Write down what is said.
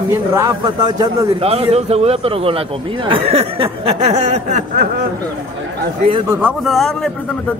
También Rafa estaba echando Estaba haciendo segura, pero con la comida. Así es, pues vamos a darle, préstame.